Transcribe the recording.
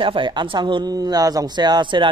Sẽ phải ăn xăng hơn dòng xe sedan.